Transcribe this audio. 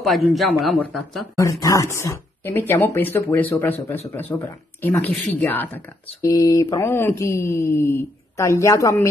Poi aggiungiamo la mortazza. Mortazza. E mettiamo pesto pure sopra, sopra, sopra, sopra. E ma che figata, cazzo. E pronti! Tagliato a